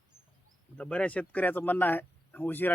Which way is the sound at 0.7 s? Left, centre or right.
Left.